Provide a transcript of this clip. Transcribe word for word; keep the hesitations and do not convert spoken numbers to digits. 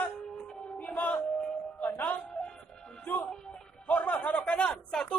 Lima, enam, tujuh, hormat hadap kanan. Satu.